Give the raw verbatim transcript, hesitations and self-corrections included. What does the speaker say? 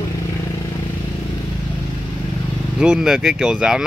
Run là cái kiểu giáo.